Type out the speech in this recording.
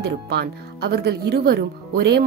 இருப்பான். அவர்கள் இருவரும் ஒரே.